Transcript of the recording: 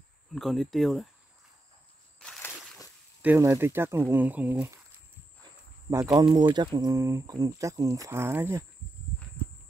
Còn đi tiêu đấy. Tiêu này thì chắc cũng bà con mua chắc cũng phá chứ.